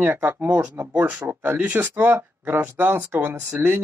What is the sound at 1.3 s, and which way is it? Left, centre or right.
Speech, right.